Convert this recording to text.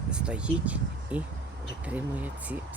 Стоїть і витримує ці.